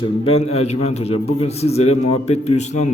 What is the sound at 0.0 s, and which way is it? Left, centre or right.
A man's voice, left.